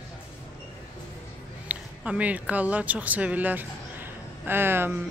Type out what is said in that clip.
Amerikalılar çox sevirlər.